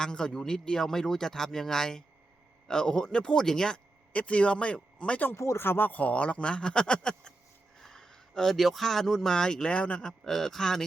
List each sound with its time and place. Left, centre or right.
0.0 s speech: centre
4.1 s speech: left
5.5 s a man's voice: left; by 9.7 s centre
9.7 s speech: left
10.1 s speech: centre